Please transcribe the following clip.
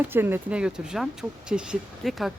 Cennetine götüreceğim. Çok çeşitli kaktüs.